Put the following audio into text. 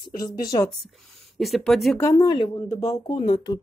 разбежаться. Если по диагонали, вон до балкона, тут.